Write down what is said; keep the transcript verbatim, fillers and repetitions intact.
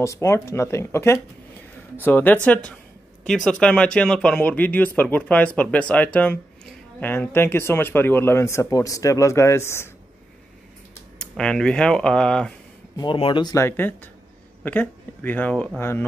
Spot, nothing. Okay, so that's it. Keep subscribe my channel for more videos, for good price, for best item, and thank you so much for your love and support. Stay blessed, guys. And we have uh, more models like that. Okay, we have uh,